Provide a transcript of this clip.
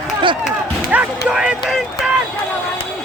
1, 2, 3, 4।